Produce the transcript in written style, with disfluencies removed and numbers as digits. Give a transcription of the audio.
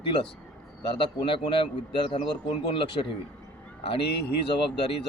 होतीलच, तर आता कोण्या कोण्या विद्यार्थ्यांवर कोण कोण लक्ष ठेवील आणि ही जबाबदारी.